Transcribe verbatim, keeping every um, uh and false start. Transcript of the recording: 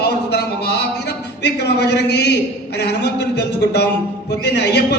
సుందర మహావీర విక్రమ బజరంగి అని హనుమంతుని తెలుసుకుంటాం. పొద్దున్నే అయ్యప్ప.